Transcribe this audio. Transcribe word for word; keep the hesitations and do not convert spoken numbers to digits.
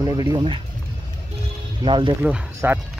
अगले वीडियो में। फिलहाल देख लो सात।